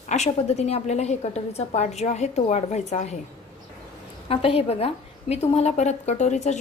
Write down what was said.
अशा पद्धतीने आपल्याला हे कटोरीचा पार्ट जो आहे तो वाढवायचा आहे. आता हे बघा, मी तुम्हाला परत कटोरीचा.